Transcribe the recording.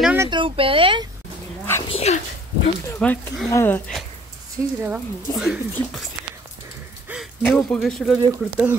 Kilómetro UPD. Amiga, no grabaste nada. Sí, grabamos. No, porque yo lo había cortado.